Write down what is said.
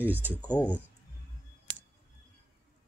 Maybe it's too cold.